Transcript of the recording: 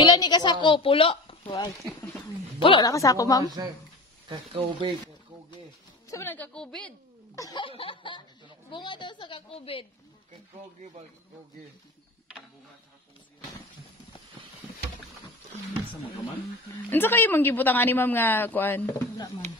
Pila ni kasako? Pulo? Pulo na kasako, ma'am. Kakobe, kakoge. Sa man nagkakubid? Bunga daw sa kakubid. Kakoge ba, kakoge. Unsa kayo manggibutang ani, ma'am, nga kuan? Wala man.